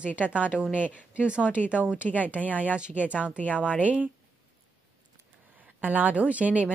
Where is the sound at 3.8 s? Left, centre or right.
Right.